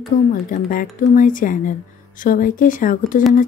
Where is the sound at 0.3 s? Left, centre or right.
Left.